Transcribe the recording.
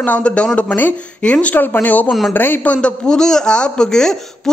நான் வந்து டவுன்லோட் பண்ணி இன்ஸ்டால் பண்ணி ஓப்பன் பண்ணுறேன். இப்போ இந்த புது ஆப்புக்கு